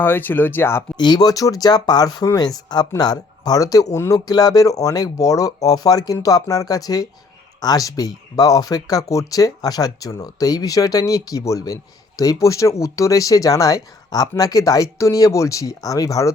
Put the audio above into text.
হয়েছিল যে আপনি এই বছর যা পারফরমেন্স আপনার, ভারতে অন্য ক্লাবের অনেক বড় অফার কিন্তু আপনার কাছে আসবেই বা অপেক্ষা করছে আসার জন্য। তো এই বিষয়টা নিয়ে কি বলবেন? তো এই প্রশ্নের উত্তর এসে জানায়, আপনাকে দায়িত্ব নিয়ে বলছি, আমি ভারত।